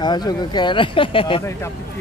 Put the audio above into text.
Sugar cane.